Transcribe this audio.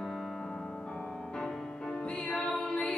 Be only.